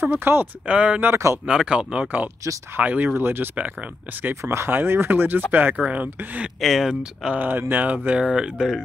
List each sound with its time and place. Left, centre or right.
0.0 s speech: right
0.7 s speech: centre
1.1 s speech: right
1.5 s speech: centre
3.2 s speech: right
6.6 s speech: centre
7.3 s speech: right; by 8.8 s centre